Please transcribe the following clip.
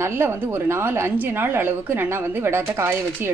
நல்லா வந்து ஒரு 4-5 நாள் அளவுக்கு நல்லா வந்து விடாத காய வச்சு.